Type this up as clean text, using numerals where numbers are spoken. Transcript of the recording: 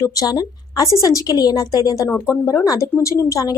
YouTube channel. ಆಸೆ ಸಂಚಿಕೆಯಲ್ಲಿ ಏನಾಗ್ತಾ ಇದೆ ಅಂತ ನೋಡ್ಕೊಂಡು ಬರೋಣ. ಅದಕ್ಕೆ ಮುಂಚೆ ನಿಮ್ಮ ಚಾನಲ್ಗೆ.